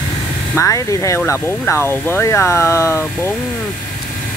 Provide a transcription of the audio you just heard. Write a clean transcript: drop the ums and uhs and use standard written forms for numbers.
Máy đi theo là 4 đầu với 4.